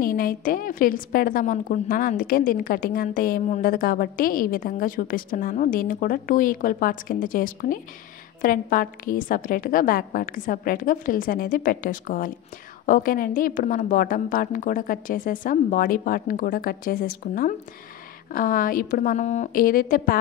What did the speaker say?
నేనైతే ఫ్రిల్స్ పెడదాం అనుకుంటున్నాను, అందుకే దీని కటింగ్ అంతా ఏమి ఉండదు కాబట్టి ఈ విధంగా చూపిస్తున్నాను. దీన్ని కూడా 2 ఈక్వల్ పార్ట్స్ కింద చేసుకుని ఫ్రంట్ పార్ట్కి సపరేట్గా, బ్యాక్ పార్ట్కి సపరేట్గా ఫ్రిల్స్ అనేది పెట్టేసుకోవాలి. ఓకేనండి, ఇప్పుడు మనం బాటమ్ పార్ట్ని కూడా కట్ చేసేసాం, బాడీ పార్ట్ని కూడా కట్ చేసేసుకున్నాం. ఇప్పుడు మనం ఏదైతే